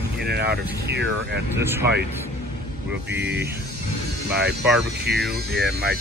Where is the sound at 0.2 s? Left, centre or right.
Right.